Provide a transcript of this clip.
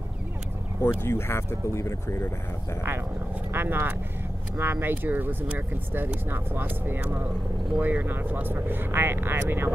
Or do you have to believe in a creator to have that? I don't know. I'm not, my major was American Studies, not philosophy. I'm a lawyer, not a philosopher. I mean, I